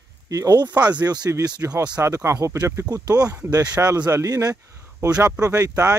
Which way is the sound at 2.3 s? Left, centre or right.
Right.